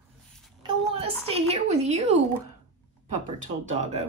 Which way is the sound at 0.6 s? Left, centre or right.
Centre.